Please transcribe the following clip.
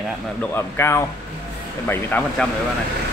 Độ ẩm cao 78% rồi các bạn này.